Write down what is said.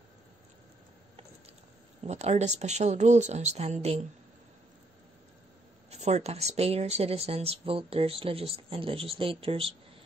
What are the special rules on standing for taxpayers, citizens, voters, and legislators?